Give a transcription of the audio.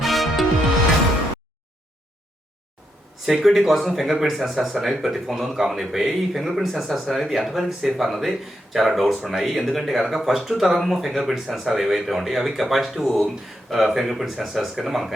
Security కోసం finger print sensors అనేవి ప్రతి ఫోన్లో కామన్ అయిపోయాయి. ఈ finger print sensors అనేది ఎంతవరకు సేఫ్ అన్నది చాలా డౌట్స్ ఉన్నాయి. ఎందుకంటే కనుక ఫస్ట్ తరం finger print censor ఏవైతే ఉంటాయో అవి capacitive finger print sensors కింద మనకు.